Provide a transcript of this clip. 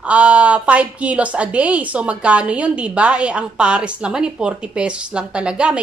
5 kilos a day. So magkano yun, di ba? Eh, ang pares naman eh, 40 pesos lang talaga. May